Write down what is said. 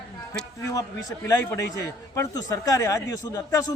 ફેક્ટરીઓમાં વિશે પિલાઈ પડી છે, પરંતુ સરકારે આજ દિવસ સુધી અત્યાર સુધી.